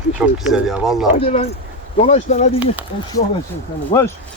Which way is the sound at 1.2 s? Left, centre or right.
Left.